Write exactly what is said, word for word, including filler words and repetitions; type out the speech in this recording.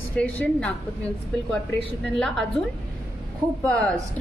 Administration, Nagpur municipal कॉर्पोरेशनला अजून खूप.